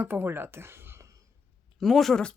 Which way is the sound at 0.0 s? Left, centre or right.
Right.